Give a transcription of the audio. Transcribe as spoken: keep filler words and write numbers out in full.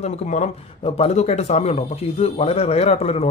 നമുക്ക് മണം പലതൊക്കെ ആയിട്ട് സാമ്യം ഉണ്ടാവും. പക്ഷേ ഇത് വളരെ റെയർ ആയിട്ടുള്ളൊരു.